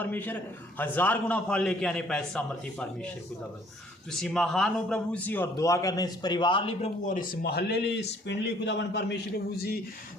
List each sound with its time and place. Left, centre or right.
0.0 s a man's voice: centre
4.1 s speech: centre; by 9.1 s left